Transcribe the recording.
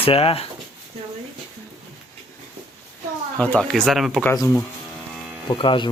Це. Отак. І зараз ми покажемо.